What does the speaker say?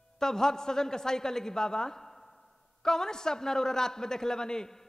तब भक्त सजन कसाई कहले कि बाबा कौन सपना रौरा रात में देखले बनी?